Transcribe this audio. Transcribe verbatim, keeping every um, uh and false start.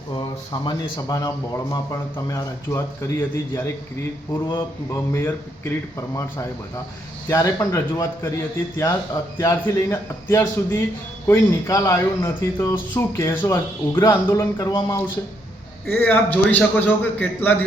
અ, સામાન્ય સભાના બોર્ડમાં પણ તમે આ રજૂઆત કરી હતી. જ્યારે કિરીટ પૂર્વ મેયર કિરીટ પરમાર સાહેબ હતા ત્યારે પણ રજૂઆત કરી હતી. ત્યાં અત્યારથી લઈને અત્યાર સુધી કોઈ નિકાલ આવ્યો નથી, તો શું કહેશો? આ ઉગ્ર આંદોલન કરવામાં આવશે? એ આપ જોઈ શકો છો કે કેટલા.